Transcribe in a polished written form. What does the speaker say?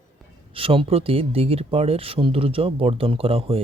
সম্প্রতি দিঘির পাড়ের সৌন্দর্য বর্ধন করা হয়েছে।